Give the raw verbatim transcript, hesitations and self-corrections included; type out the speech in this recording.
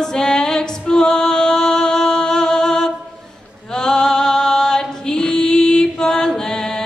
Exploits. God keep our land.